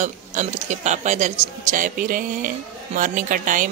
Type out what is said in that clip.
अमृत के पापा इधर चाय पी रहे हैं। मॉर्निंग का टाइम।